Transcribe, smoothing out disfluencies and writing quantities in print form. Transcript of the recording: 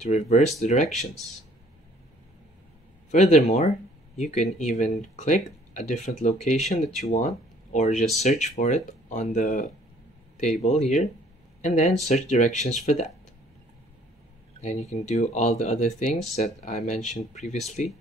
to reverse the directions. Furthermore, you can even click a different location that you want or just search for it on the table here and then search directions for that. And you can do all the other things that I mentioned previously.